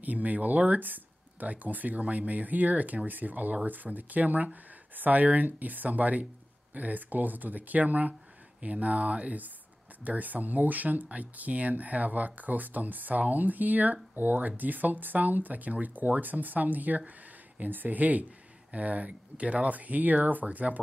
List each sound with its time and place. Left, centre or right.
0.0 s speech: right